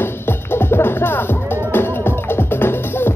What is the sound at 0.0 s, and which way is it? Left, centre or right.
Music, left.